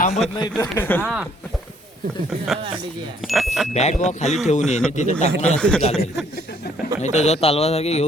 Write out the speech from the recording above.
Bat ball खाली ठेवून ये, नाही तिथे टाकून आला तरी चालेल, नाही तर जो तलवारसारखी घेऊन.